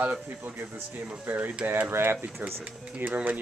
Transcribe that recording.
A lot of people give this game a very bad rap because even when